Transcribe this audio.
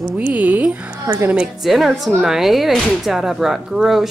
We are gonna make dinner tonight. I think Dada brought groceries.